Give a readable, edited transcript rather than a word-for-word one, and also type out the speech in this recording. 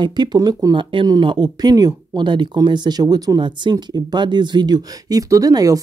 My people, make una end una opinion under the comment section. Wetin una think about this video. If today na your